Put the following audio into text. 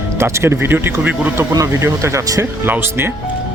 তো আজকের ভিডিওটি খুবই গুরুত্বপূর্ণ ভিডিও হতে যাচ্ছে লাওস নিয়ে।